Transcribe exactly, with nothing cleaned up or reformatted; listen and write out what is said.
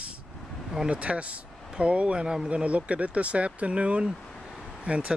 On the test pole, and I'm gonna look at it this afternoon and tonight.